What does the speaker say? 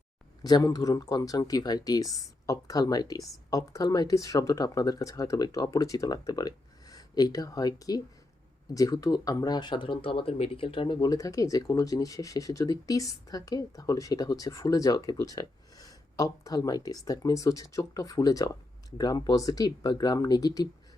যেমন ধরুন কনজাংটিভাইটিস, অপথালমাইটিস। অপথালমাইটিস শব্দটা আপনাদের কাছে হয়তো একটু অপরিচিত লাগতে পারে। এইটা হয় কি, যেহেতু আমরা সাধারণত আমাদের মেডিকেল টার্মে বলে থাকি যে কোনো জিনিসের শেষে যদি টিস থাকে তাহলে সেটা হচ্ছে ফুলে যাওয়াকে বোঝায়। অপথালমাইটিস that means হচ্ছে চোখটা ফুলে যাওয়া। গ্রাম পজিটিভ বা গ্রাম নেগেটিভ।